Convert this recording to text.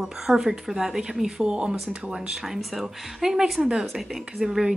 Were perfect for that. They kept me full almost until lunchtime, so I need to make some of those, I think, because they were very